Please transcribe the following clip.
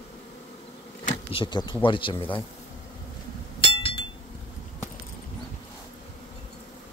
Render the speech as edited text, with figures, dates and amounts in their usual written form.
이 새끼가 두 마리째입니다.